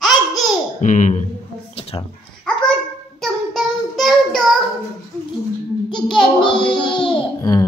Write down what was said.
Tha.